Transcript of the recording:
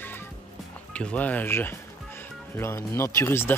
Que vois-je? L'Anthurus.